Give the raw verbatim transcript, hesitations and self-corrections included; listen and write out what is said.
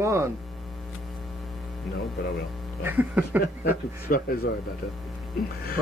On. No, but I will. Sorry, sorry about that.